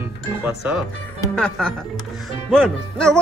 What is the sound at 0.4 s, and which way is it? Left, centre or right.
Speech, centre.